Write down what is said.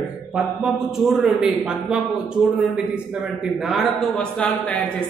పద్మపు చూడు నుండి తీసినటువంటి నారతో వస్త్రాలు తయారు చేస్తారు.